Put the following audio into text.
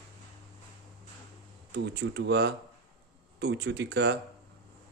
72, 73.